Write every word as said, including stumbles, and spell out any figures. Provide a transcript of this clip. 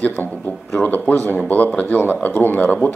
По природопользованию была проделана огромная работа.